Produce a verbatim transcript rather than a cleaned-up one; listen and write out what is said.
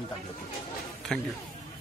Thank you.